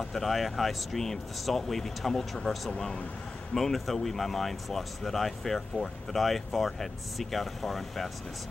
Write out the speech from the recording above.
That I on high streams the salt wavy tumult traverse alone. Moaneth owe my mind's loss, that I fare forth, that I afar hence seek out a foreign fastness.